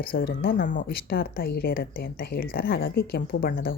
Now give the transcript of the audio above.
ಏರಿಸೋದ್ರಿಂದ ನಮ್ಮ ಇಷ್ಟಾರ್ಥ ಈಡೇರುತ್ತೆ ಅಂತ ಹೇಳ್ತಾರೆ. ಹಾಗಾಗಿ ಕೆಂಪು ಬಣ್ಣದ.